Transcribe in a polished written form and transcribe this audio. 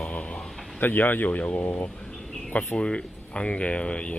得意啊！呢度有個骨灰龕嘅嘢。